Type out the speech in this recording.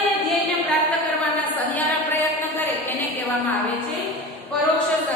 ધ્યેયને પ્રાપ્ત કરવાના સહિયારા પ્રયત્ન કરે એને કહેવામાં આવે છે પરોક્ષ.